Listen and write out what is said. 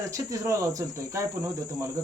36 रोगावर चलतंय. काय पण होतं तुम्हाला.